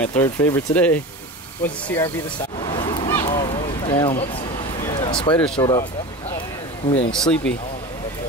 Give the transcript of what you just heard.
My third favorite today. Was the CRV the size? Damn. Spider showed up. I'm getting sleepy.